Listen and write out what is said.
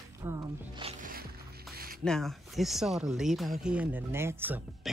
Now, it's sort of late out here and the gnats are